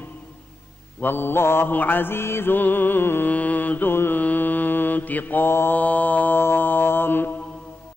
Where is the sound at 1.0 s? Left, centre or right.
Left.